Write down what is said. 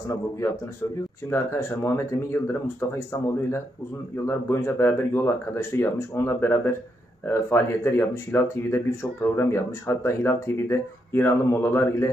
Vurgu yaptığını söylüyor. Şimdi arkadaşlar, Muhammed Emin Yıldırım Mustafa İslamoğlu ile uzun yıllar boyunca beraber yol arkadaşlığı yapmış. Onunla beraber faaliyetler yapmış. Hilal TV'de birçok program yapmış. Hatta Hilal TV'de İranlı mollalar ile